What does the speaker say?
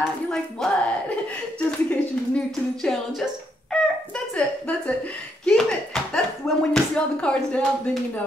You're like, what? Just in case you're new to the channel, just that's it. That's it. Keep it. That's when you see all the cards down, then you know.